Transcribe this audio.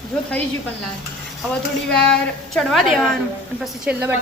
જો થઈ ગયું પણ લાલ. હવે થોડી વાર ચડવા દેવાનું અને પછી છેલ્લે.